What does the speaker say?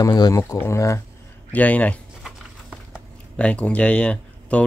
Mọi người một cuộn dây này. Đây cuộn dây.